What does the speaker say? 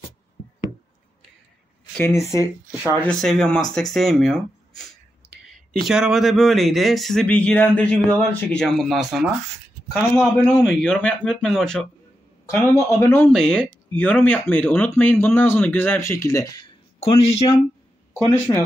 Kendisi Charger seviyor, Mustang sevmiyor. İki araba da böyleydi. Size bilgilendirici videolar çekeceğim bundan sonra. Kanalıma abone olmayı, yorum yapmayı unutmayın. Kanalıma abone olmayı, yorum yapmayı da unutmayın. Bundan sonra güzel bir şekilde konuşacağım. Konuşmuyor.